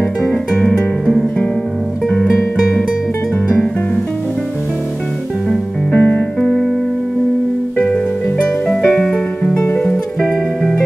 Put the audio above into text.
(no speech)